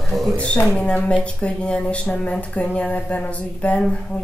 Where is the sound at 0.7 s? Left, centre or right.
Centre.